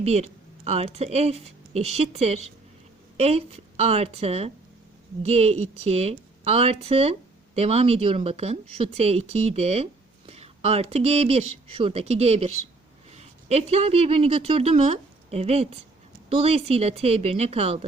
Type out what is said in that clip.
1 artı F eşittir. F artı G2 artı, devam ediyorum bakın, şu T2 idi, artı G1, şuradaki G1. F'ler birbirini götürdü mü? Evet. Dolayısıyla T1 ne kaldı?